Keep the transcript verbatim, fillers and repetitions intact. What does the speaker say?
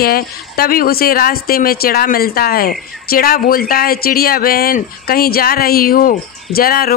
है। तभी उसे रास्ते में चिड़ा मिलता है। चिड़ा बोलता है, चिड़िया बहन कहीं जा रही हो, जरा।